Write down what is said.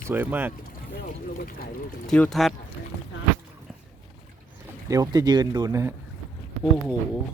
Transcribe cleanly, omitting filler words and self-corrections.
สวยมาก ทิวทัศน์ เดี๋ยวผมจะยืนดูนะฮะ โอ้โห